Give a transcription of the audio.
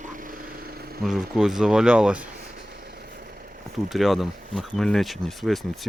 Може, в когось завалялась. Тут рядом, на Хмельниччині, Свисні.